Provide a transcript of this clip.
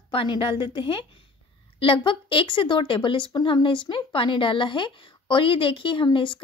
पानी डाल देते हैं। लगभग 1 से 2 टेबल स्पून हमने इसमें पानी डाला है। और ये देखिए हमने इसका